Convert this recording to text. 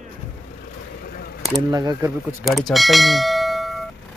Chain लगा कर भी कुछ गाड़ी चढ़ता ही नहीं।